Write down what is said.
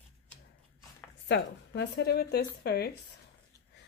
So let's hit it with this first.